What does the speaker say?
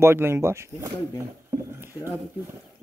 Bode lá embaixo. Tem que cair dentro. Tirar aqui.